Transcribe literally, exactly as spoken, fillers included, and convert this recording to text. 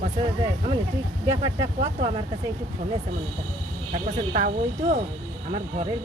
কছে যে মানে তুই ব্যাপারটা কত আমার কাছে একটু ফোনেছে মনে কর। তার কাছে তা ওই তো আমার ঘরের।